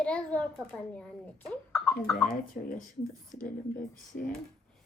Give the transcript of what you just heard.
Biraz zor kapanıyor anneciğim. Evet, şöyle yaşını da silelim bebişim.